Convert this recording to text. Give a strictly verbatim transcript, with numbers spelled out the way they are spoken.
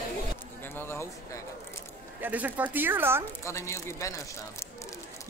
Ik ben wel de hoofdperk. Ja, dus een kwartier lang. Kan ik niet op je banner staan?